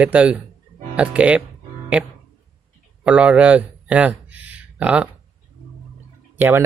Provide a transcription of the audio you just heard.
4 SKF Explorer ha. Đó. Và bên.